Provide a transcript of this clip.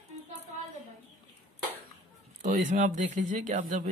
तो इसमें आप देख लीजिए कि आप जब